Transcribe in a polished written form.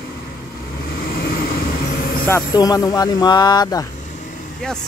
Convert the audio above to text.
Essa turma animada. E essa